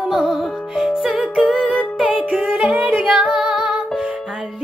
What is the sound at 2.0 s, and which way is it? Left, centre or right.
Music, right.